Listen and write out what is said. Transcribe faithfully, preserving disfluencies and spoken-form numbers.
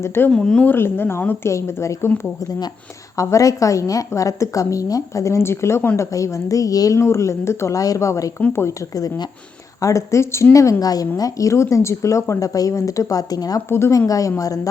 வந்துட்டு முந்நூறுலேருந்து நானூற்றி ஐம்பது வரைக்கும் போகுதுங்க. அவரைக்காய்ங்க வரத்து கம்மிங்க. பதினஞ்சு கிலோ கொண்ட பை வந்து ஏழ்நூறுலேருந்து தொள்ளாயிரரூபா வரைக்கும் போயிட்டுருக்குதுங்க. அடுத்து சின்ன வெங்காயம்ங்க. இருபத்தஞ்சி கிலோ கொண்ட பை வந்துட்டு பார்த்தீங்கன்னா புது வெங்காயமாக இருந்தால்.